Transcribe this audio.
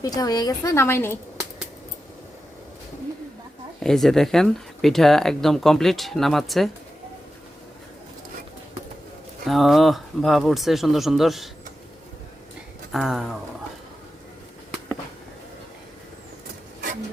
পিঠা হয়ে গেছে, নামাই নেই। এই যে দেখেন পিঠা একদম কমপ্লিট, নামাচ্ছে। ও ভাব উঠছে সুন্দর সুন্দর।